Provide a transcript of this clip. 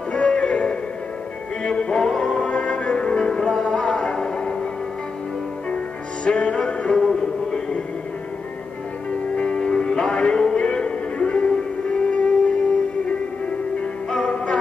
The appointed reply, cynical and lean, lie awake.